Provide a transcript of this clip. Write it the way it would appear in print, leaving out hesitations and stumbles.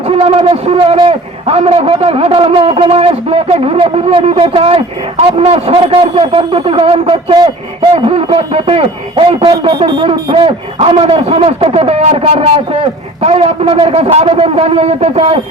মিছিল আমাদের শুরু হবে। আমরা গোটা ঘাটাল মহকুমায় লোকে ঘিরে বুঝিয়ে দিতে চাই, আপনার সরকার যে পদ্ধতি গ্রহণ করছে এই ভুল পদ্ধতি, এই পদ্ধতির বিরুদ্ধে আমাদের সমস্ত টোটো ওয়ার্কাররা আছে। তাই আপনাদের কাছে আবেদন জানিয়ে যেতে চাই।